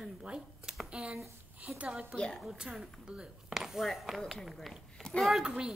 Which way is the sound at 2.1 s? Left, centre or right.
Centre.